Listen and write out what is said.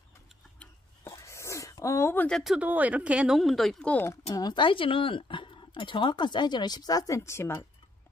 5번 세트도 이렇게 농문도 있고, 사이즈는 정확한 사이즈는 14cm 막.